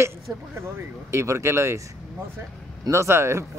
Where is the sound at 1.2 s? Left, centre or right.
Right.